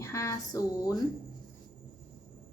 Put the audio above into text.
50